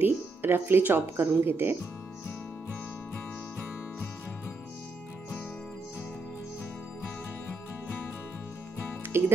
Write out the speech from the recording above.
रफली चॉप करून घेते. एकदम.